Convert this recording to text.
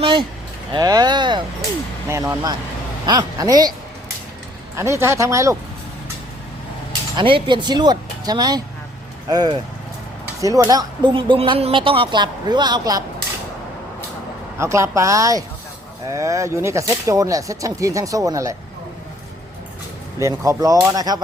ไหมเออ แน่นอนมากเอาอันนี้จะให้ทำไงลูก อันนี้เปลี่ยนซีลวดใช่ไหม เออ ซีลวดแล้วดุมนั้นไม่ต้องเอากลับ หรือว่าเอากลับ เอากลับไป เอออยู่นี่กับเซ็ตโจรแหละเซ็ตช่างทีนช่างโซ่นั่นแหละ เปลี่ยนขอบล้อนะครับ